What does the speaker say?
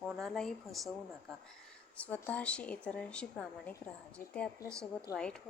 कोणालाही फसवू नका. स्वतःशी, इतरांशी प्रामाणिक राहा. जिथे आपल्यासोबत वाईट होत.